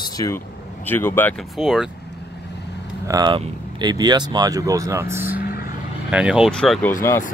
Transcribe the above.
To jiggle back and forth, ABS module goes nuts, and your whole truck goes nuts.